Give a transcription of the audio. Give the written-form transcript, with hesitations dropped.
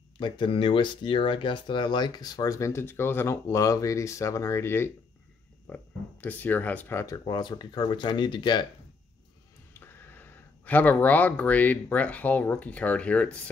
Like the newest year, I guess, that I like as far as vintage goes. I don't love 87 or 88, but this year has Patrick Roy's rookie card, which I need to get. Have a raw grade Brett Hull rookie card here. It's